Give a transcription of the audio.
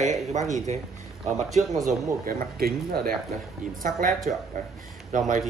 Ấy, các bác nhìn thế, ở mặt trước nó giống một cái mặt kính rất là đẹp này, nhìn sắc nét chưa ạ? Đấy. Dòng này thì.